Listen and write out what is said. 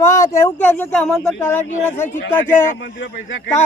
વાત એવું કહે છે કે અમને તો તલાટીના સહી સિક્કા છે.